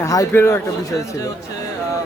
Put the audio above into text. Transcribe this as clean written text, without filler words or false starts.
হাইপেরও একটা বিষয় ছিল। হচ্ছে।